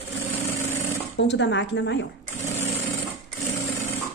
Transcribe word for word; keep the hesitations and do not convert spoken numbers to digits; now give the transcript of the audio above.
Ponto da máquina maior.